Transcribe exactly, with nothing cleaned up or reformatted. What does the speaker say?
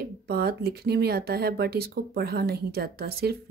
बाद लिखने में आता है, बट इसको पढ़ा नहीं जाता, सिर्फ।